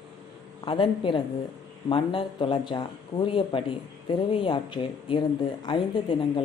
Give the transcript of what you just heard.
அதன் பிறகு மன்னர் துளஜா கூறியபடி திருவையாற்றில் இருந்து 5 தினங்கள்.